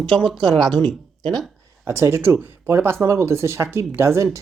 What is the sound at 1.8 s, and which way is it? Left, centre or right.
Speech, right.